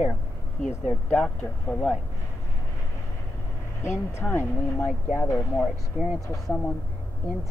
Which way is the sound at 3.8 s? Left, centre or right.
Left.